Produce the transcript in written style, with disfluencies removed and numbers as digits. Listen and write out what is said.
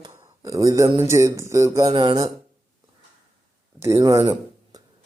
വിതരണം ചെയ്ത് തീർക്കാനാണ് തീരുമാനം.